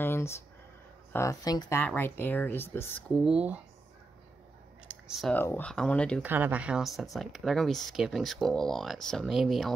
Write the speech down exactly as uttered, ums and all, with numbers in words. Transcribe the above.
Uh, I think that right there is the school. So I wanna do kind of a house that's like, they're gonna be skipping school a lot. So maybe I'll